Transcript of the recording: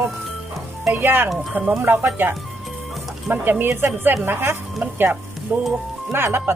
ไปย่างขนมเราก็จะ มันจะมีเส้นๆนะคะมันจะดูน่ารับประ